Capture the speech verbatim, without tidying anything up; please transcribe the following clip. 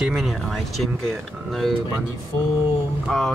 Gym នេះកន្លែង gym គេនៅបាន twenty-four. អ។